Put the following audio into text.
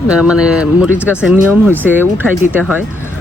মানে মরিচ গাছের নিয়ম হয়েছে উঠাই দিতে হয়।